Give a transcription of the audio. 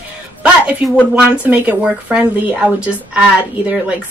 But if you would want to make it work friendly, I would just add either like